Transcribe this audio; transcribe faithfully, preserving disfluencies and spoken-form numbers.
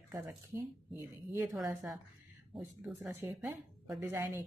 कर रखी है। ये देखिए, ये थोड़ा सा दूसरा शेप है पर डिजाइन एक।